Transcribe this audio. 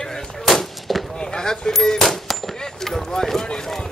I have to aim to the right.